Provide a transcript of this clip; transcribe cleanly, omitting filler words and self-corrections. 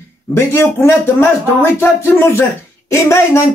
Videokunata masta wichachimusaq imaynan.